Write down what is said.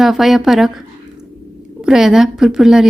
Zürafa yaparak buraya da pırpırlar.